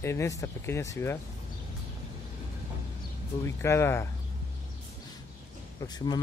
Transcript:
En esta pequeña ciudad, ubicada aproximadamente.